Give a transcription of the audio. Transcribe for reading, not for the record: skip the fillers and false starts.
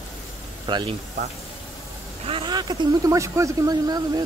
Pra limpar. Caraca, tem muito mais coisa que eu imaginava, meu.